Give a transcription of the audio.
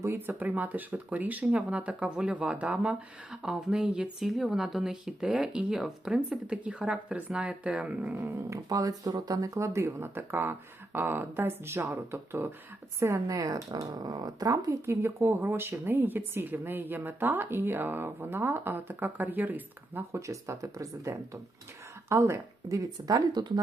Боїться приймати швидко рішення, вона така вольова дама, в неї є цілі, вона до них іде, і, в принципі, такий характер, знаєте, палець до рота не клади, вона така дасть жару. Тобто це не Трамп, в якого гроші, в неї є цілі, в неї є мета, і вона така кар'єристка, вона хоче стати президентом. Але, дивіться, далі тут у нас.